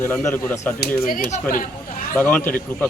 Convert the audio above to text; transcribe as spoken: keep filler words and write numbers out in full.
ప్రజలందరూ కూడా సద్వినియోగం చేసుకొని భగవంతుడి కృప.